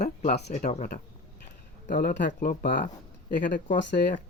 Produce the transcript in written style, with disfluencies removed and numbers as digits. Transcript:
Plus এটাও কাটা। তাহলে থাকলো বা এখানে কসে।